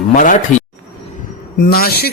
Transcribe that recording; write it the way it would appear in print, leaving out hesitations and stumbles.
Marathi. Nashik.